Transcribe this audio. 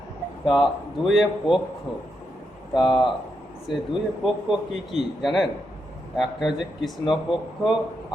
তা দুই পক্ষ, তা সে দুই পক্ষ কি কি জানেন? একটা হচ্ছে কৃষ্ণপক্ষ।